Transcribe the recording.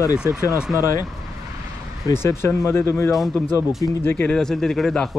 Reception असणार आहे. रिसेप्शनमध्ये तुम्ही जाऊन तुमचं बुकिंग जे केलेलं असेल ते तिकडे दाखवा.